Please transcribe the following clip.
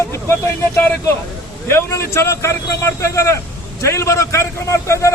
25ನೇ ತಾರೀಕು ದೇವನಹಳ್ಳಿ ಚಲೋ ಕಾರ್ಯಕ್ರಮ ಮಾಡ್ತಾ ಇದ್ದಾರೆ, ಜೈಲ್ ಬರೋ ಕಾರ್ಯಕ್ರಮ ಮಾಡ್ತಾ ಇದ್ದಾರೆ.